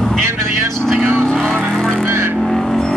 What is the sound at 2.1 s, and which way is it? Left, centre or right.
Vehicle, right.